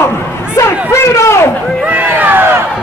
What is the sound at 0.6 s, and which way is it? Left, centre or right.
Chatter, left.